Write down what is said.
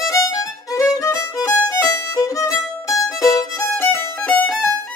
(no speech)